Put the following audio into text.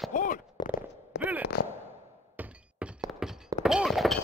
Hold! Villain! Hold!